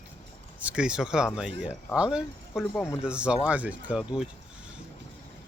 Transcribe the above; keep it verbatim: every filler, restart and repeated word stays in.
Скрізь охрана є, але по-любому десь залазять, крадуть.